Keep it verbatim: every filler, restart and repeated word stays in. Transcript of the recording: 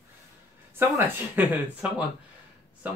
Someone actually, someone, someone.